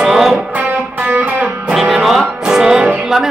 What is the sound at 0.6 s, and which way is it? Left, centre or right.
Music, right.